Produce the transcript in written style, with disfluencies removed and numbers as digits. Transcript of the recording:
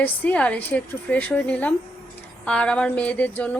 এসেছি আর এসে একটু ফ্রেশ হয়ে নিলাম। আর আমার মেয়েদের জন্য।